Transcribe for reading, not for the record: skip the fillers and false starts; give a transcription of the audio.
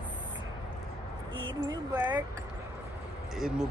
Eid Mubarak. Eid.